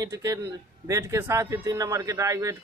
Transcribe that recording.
के बेड के साथ फिर 3 नंबर के ड्राई बेड।